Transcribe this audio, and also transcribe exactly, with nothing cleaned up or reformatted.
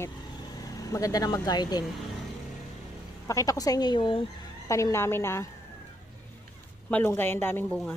Maganda na mag-garden. Pakita ko sa inyo yung tanim namin na malunggay, ang daming bunga.